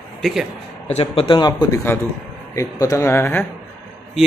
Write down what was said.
ठीक है। अच्छा, पतंग आपको दिखा दूँ, एक पतंग आया है। ये।